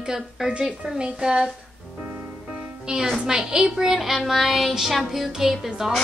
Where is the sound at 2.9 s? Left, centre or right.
Right.